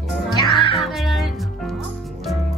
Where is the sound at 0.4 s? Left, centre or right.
Centre.